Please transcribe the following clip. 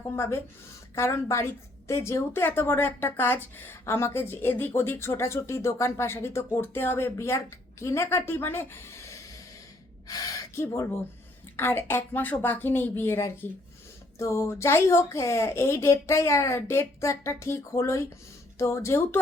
এরকমভাবে, কারণ বাড়িতে যেহেতু এত বড় একটা কাজ, আমাকে এদিক ওদিক ছোটাছুটি দোকান পাশারি তো করতে হবে। বিয়ার কেনাকাটি মানে কি বলবো, আর এক মাসও বাকি নেই বিয়ের আর কি। তো যাই হোক, এই ডেটটাই আর ডেট তো একটা ঠিক হলোই। তো যেহেতু